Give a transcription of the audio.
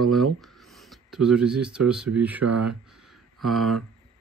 Parallel to the resistors which are